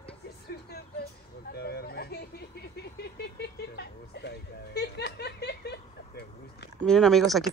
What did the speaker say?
Voltea a verme. Te gusta, hija de la... Te gusta. Miren, amigos, aquí.